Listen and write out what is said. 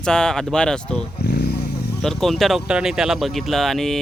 हातभार असतो. तर कोणत्या डॉक्टरांनी त्याला बघितलं आणि?